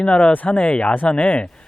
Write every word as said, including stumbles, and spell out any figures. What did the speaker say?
우리나라 산에, 야산에.